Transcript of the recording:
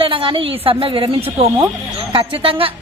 కానీ ఈ సమ్మె విరమించుకోము. ఖచ్చితంగా.